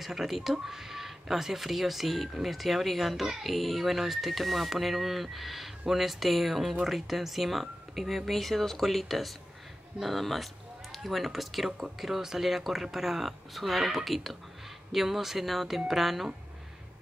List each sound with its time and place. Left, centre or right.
0.0 s speech: centre